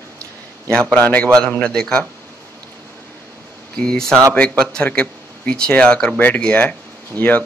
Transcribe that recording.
यहाँ पर आने के बाद हमने देखा कि सांप एक पत्थर के पीछे आकर बैठ गया है। यह।